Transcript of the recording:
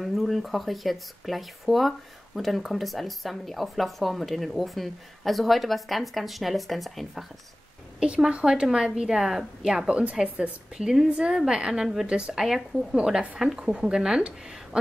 Nudeln koche ich jetzt gleich vor und dann kommt das alles zusammen in die Auflaufform und in den Ofen. Also heute was ganz, ganz Schnelles, ganz Einfaches. Ich mache heute mal wieder, ja, bei uns heißt das Plinse, bei anderen wird es Eierkuchen oder Pfannkuchen genannt.